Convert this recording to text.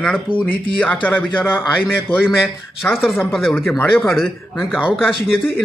ನಡಪು, ನೀತಿ, ಆಚಾರ ವಿಚಾರ, ಆಯ್ಮೆ ಕೋಯ್ಮೆ, ಶಾಸ್ತ್ರ ಸಂಪ್ರದಾಯ ಉಳಿಕೆ ಮಾಡಿಯೋ ಕಾಡು ನಂಗೆ ಅವಕಾಶ.